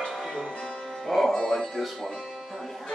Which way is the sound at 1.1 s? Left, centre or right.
Centre.